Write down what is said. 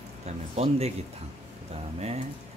그 다음에 번데기탕, 그 다음에